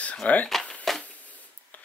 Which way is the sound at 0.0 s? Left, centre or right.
Centre.